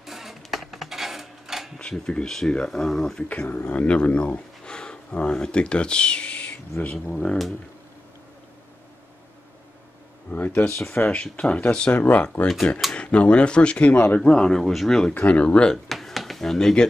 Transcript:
Let's see if you can see that. I don't know if you can. I never know. All right, I think that's visible there. All right, that's the facet. That's that rock right there. Now, when it first came out of the ground, it was really kind of red. And they get